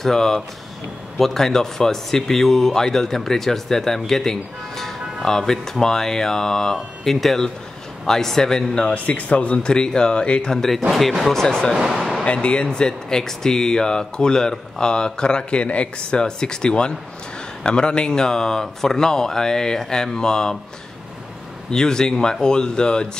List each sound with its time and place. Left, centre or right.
0.0 s speech: centre
8.9 s speech: left
9.7 s speech: centre
10.5 s speech: centre
11.2 s speech: centre
11.9 s a sound: centre
12.3 s speech: left
21.6 s speech: centre